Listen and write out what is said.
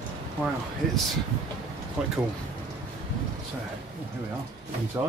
Wow, it's quite cool. So, here we are, inside.